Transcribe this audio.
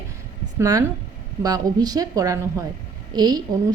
স্নান বা অভিষেক করানো হয়। এই।